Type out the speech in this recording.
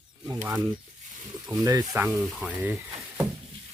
เมื่อวาน ผมได้สั่งหอย